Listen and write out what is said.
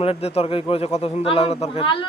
Omelette দিয়ে তরকারি করেছে, কত সুন্দর লাগলো তরকারি। ভালো।